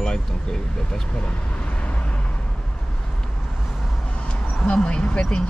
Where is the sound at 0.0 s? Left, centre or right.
Centre.